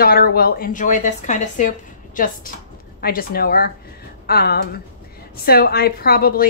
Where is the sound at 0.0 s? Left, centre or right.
Left.